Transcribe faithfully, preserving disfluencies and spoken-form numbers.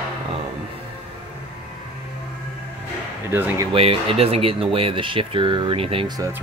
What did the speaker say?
Um, it doesn't get way. It doesn't get in the way of the shifter or anything, so that's